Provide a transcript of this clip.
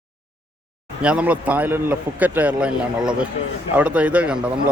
ഞാൻ നമ്മൾ തായ്ലൻഡിലെ ഫുക്കറ്റ് എയർലൈനിലാണുള്ളത്. അവിടുത്തെ ഇത് കണ്ട നമ്മൾ.